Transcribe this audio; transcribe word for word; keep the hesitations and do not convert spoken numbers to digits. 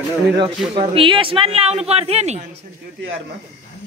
यसमा नि लाउनु पर्थ्यो नि।